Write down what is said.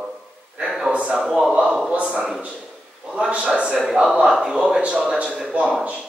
Rekao sam: o Allahov poslaniče, olakšaj sebi, Allah ti obećao da će te pomoći.